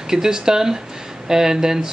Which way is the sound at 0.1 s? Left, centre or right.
Right.